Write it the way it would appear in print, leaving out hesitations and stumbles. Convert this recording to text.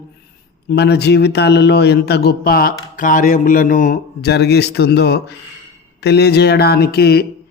మన జీవితాలలో ఎంత గొప్ప కార్యములను జరిగిస్తుందో తెలియజేయడానికి.